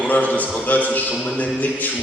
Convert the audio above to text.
Враження складається, що мене не чують.